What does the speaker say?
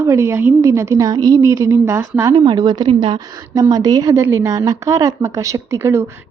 ದೀಪಾವಳಿಯ ಹಿಂದಿನ ದಿನ ಈ ನೀರಿನಿಂದ ಸ್ನಾನ ಮಾಡುವುದರಿಂದ ನಮ್ಮ ದೇಹದಲ್ಲಿನ ನಕಾರಾತ್ಮಕ ಶಕ್ತಿಗಳು.